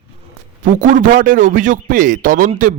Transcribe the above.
পুকুর ভরাটের অভিযোগ পেয়ে তদন্তে।